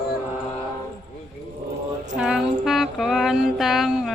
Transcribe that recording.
Buddhaṃ bhagavantaṃ